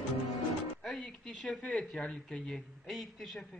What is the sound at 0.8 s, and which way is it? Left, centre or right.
Music, centre.